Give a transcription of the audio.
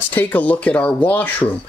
Let's take a look at our washroom.